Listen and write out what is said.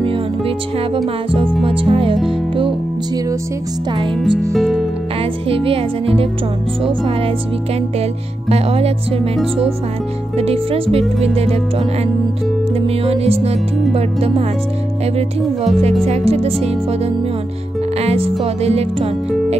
Muon, which have a mass of much higher, to 0.6 times as heavy as an electron. So far as we can tell by all experiments so far, the difference between the electron and the muon is nothing but the mass. Everything works exactly the same for the muon as for the electron.